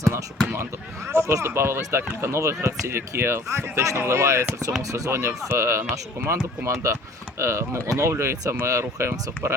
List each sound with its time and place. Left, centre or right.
0.0 s speech: right
0.5 s speech: right
4.8 s speech: right